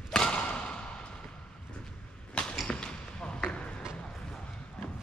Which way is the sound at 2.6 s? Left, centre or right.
Left.